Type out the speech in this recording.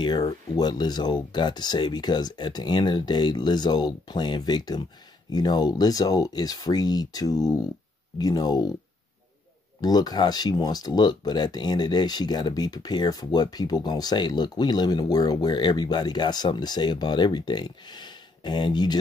Hear what Lizzo got to say, because at the end of the day, Lizzo playing victim. You know, Lizzo is free to, you know, look how she wants to look. But at the end of the day, she got to be prepared for what people gonna say. Look, we live in a world where everybody got something to say about everything. And you just